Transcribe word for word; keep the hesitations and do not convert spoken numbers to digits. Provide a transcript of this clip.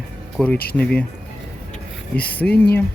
Коричневі і сині.